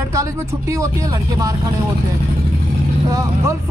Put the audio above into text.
College में छुट्टी होती है, लड़के बाहर खड़े होते हैं। गर्ल्स।